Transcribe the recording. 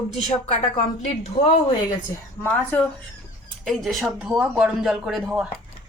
সবজি সব কাটা কমপ্লিট, ধোয়াও হয়ে গেছে, মাছও এই যে সব ধোয়া, গরম জল করে ধোয়া।